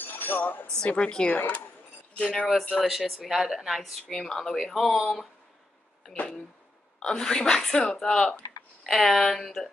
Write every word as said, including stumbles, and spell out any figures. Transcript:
Super cute. Dinner was delicious. We had an ice cream on the way home. I mean, on the way back to the hotel. And